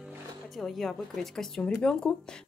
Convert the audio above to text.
Хотела я выкроить костюм ребенку.